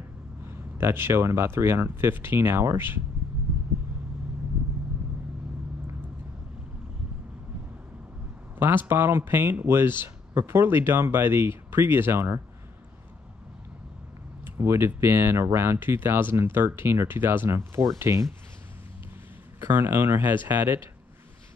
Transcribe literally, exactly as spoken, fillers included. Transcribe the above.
That's showing about three hundred fifteen hours. Last bottom paint was reportedly done by the previous owner. Would have been around two thousand thirteen or two thousand fourteen. Current owner has had it.